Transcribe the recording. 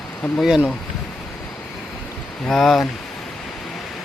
Ano yan oh. Yan.